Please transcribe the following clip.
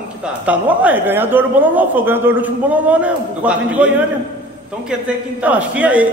Que tá? Tá no ar, é ganhador do Bololô, foi o ganhador do último Bololô, né? O 4 de Goiânia. Então quer dizer que então. Eu acho que é.